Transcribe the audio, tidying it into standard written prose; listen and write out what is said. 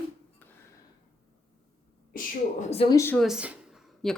Що залишилось, як